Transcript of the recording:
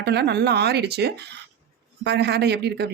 மட்டும் இல்லை, நல்லா ஆறிடுச்சு. பாருங்கள், ஹேர் டை எப்படி இருக்குது.